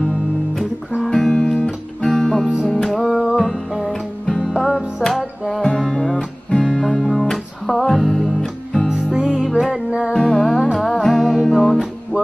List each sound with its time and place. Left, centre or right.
1.0 s music: centre
8.9 s music: centre
10.1 s music: centre